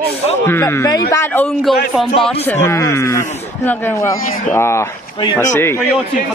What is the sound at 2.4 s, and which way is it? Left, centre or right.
Speech, left.